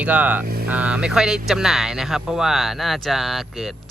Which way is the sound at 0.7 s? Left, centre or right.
Centre.